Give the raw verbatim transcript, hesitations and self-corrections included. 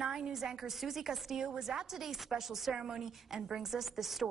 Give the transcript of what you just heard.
Nine News anchor Susie Castillo was at today's special ceremony and brings us the story.